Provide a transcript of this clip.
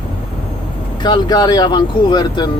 Calgary a Vancouver, ten